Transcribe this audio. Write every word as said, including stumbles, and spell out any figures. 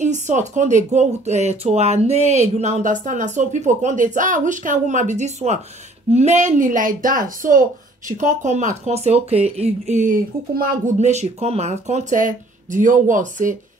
Insult come dey go uh, to her name, you na understand? Na so people come dey say, ah, which kind woman be this one? Many like that. So she come come out come say, okay, e e kukuma good make she come out come tell the whole world say.